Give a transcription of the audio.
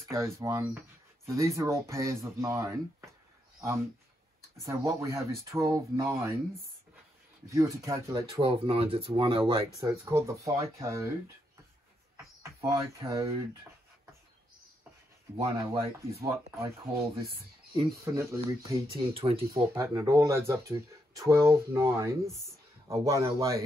Goes 1. So these are all pairs of 9. So what we have is 12 nines. If you were to calculate 12 nines, it's 108. So it's called the Phicode. Phicode 108 is what I call this infinitely repeating 24 pattern. It all adds up to 12 nines, a 108.